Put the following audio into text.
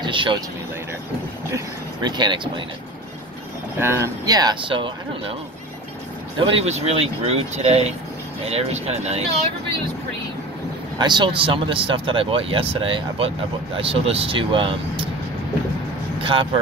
Just show it to me later. We can't explain it. Yeah, so I don't know. Nobody was really rude today, and everybody's kind of nice. No, everybody was pretty. I sold some of the stuff that I bought yesterday. I sold those two copper.